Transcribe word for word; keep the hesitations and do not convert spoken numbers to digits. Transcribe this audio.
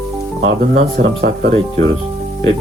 Ardından sarımsakları ekliyoruz ve